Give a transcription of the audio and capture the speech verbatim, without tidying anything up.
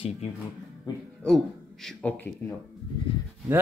T V. Oh, okay, no.